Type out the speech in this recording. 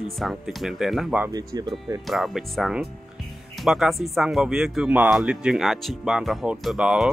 ស៊ីសាំងតិចមែនទែនណាបាទវាជាប្រភេទប្រើប៊ិចសាំងបាទការស៊ីសាំងរបស់វាគឺ1លីត្រយើងអាចជិះបានរហូតទៅដល់